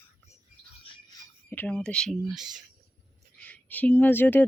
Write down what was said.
এটার মধ্যে শিং মাছ, শিং মাছ যদিও।